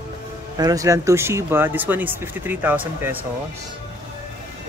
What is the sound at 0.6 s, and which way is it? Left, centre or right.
Speech, centre.